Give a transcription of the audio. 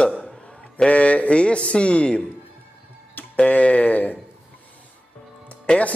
Essa